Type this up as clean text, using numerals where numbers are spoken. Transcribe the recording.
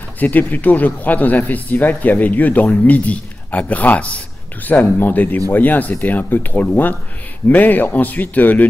C'était plutôt, je crois, dans un festival qui avait lieu dans le Midi, à Grasse. Tout ça demandait des moyens, c'était un peu trop loin. Mais ensuite, le